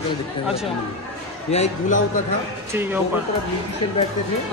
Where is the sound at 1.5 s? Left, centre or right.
Centre.